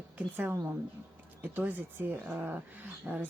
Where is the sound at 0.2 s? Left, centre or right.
Right.